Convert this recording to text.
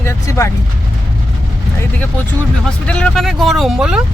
যাচ্ছি বাড়ি। এইদিকে প্রচুর হসপিটালের ওখানে গরম বলো।